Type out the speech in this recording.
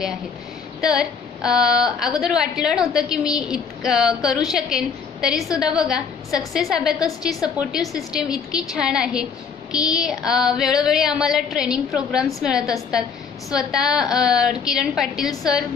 आहेत. तर अगोदर वाटलं नव्हतं की मी इतकं करू शकेन, तरीसुद्धा बघा, सक्सेस अबॅकसची सपोर्टिव्ह सिस्टीम इतकी छान आहे की वेळोवेळी आम्हाला ट्रेनिंग प्रोग्राम्स मिळत असतात. स्वतः किरण पाटील सर.